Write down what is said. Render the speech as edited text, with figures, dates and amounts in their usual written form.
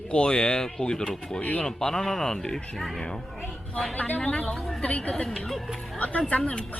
꼬에 고기 들었고, 이거는 바나나라는데 이렇게 생겼네요. 바나나 드리거든요. 어떤 장은.